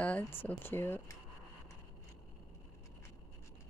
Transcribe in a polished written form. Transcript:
It's so cute.